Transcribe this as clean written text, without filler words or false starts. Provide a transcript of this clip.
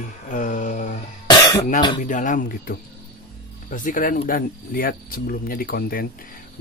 Kenal lebih dalam gitu. Pasti kalian udah lihat sebelumnya di konten.